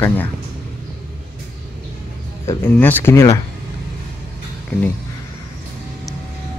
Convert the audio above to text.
Ini seginilah. Gini.